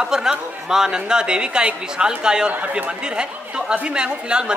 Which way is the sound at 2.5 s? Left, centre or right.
Right.